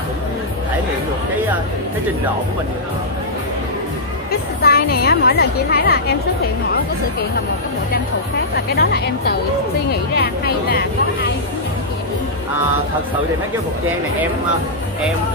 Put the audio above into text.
Cũng thể hiện được cái trình độ của mình. Cái style này á, mỗi lần chị thấy là em xuất hiện mỗi cái sự kiện là một cái bộ trang phục khác, là cái đó là em tự suy nghĩ ra hay là có ai hướng dẫn chị em? Thật sự thì mấy cái phục trang này em.